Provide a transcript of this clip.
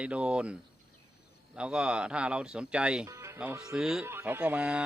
โดรน แล้วก็ถ้าเราสนใจเราซื้อเขาก็มา